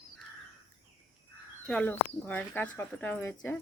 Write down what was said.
চলো ঘরের কাজ কতটা হয়েছে।